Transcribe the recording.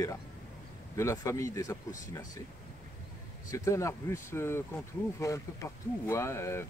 De la famille des Apocynacées. C'est un arbuste qu'on trouve un peu partout, hein.